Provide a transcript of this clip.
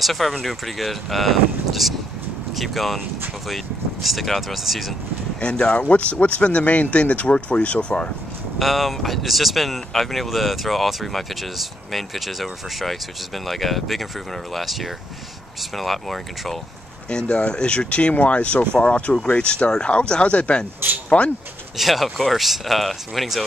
So far I've been doing pretty good. Just keep going, hopefully stick it out the rest of the season. And what's been the main thing that's worked for you so far? It's just been, I've been able to throw all three of my pitches, main pitches, over for strikes, which has been like a big improvement over last year. Just been a lot more in control. And is your team-wise so far off to a great start? How's that been? Fun? Yeah, of course. Winning's